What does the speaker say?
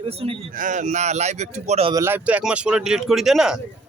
হ্যাঁ, না, লাইভ একটু পরে হবে। লাইভ তো এক মাস পরে ডিলিট করে দে না।